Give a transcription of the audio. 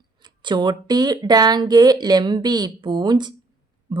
Chhoti Dange ലംബി Poonch.